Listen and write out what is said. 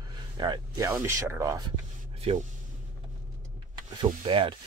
All right, yeah, let me shut it off. I feel bad.